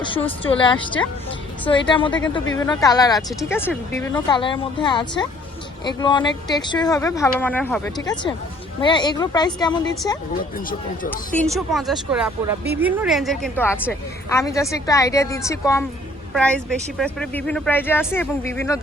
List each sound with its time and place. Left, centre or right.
0.0 s speech: centre
1.9 s speech: centre
10.7 s speech: left
11.3 s speech: centre